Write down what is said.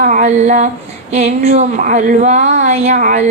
அல்லாஹ், என்றும் அருள்வாய்.